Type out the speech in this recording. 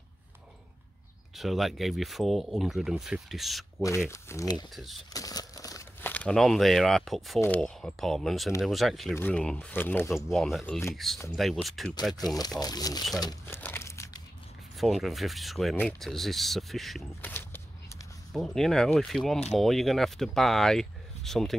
So that gave you 450 square meters. And on there I put 4 apartments, and there was actually room for another one at least, and they was 2-bedroom apartments, so 450 square meters is sufficient. But you know, if you want more, you're going to have to buy something.